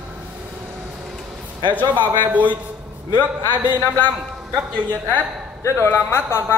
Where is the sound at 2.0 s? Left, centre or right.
Right.